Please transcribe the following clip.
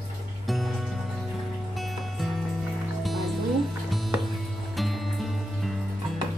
आलू।